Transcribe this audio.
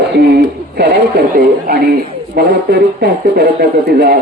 अशी चढाई करते आणि मला वाटतं रिक्त हस्ते परतण्याचा तिचा.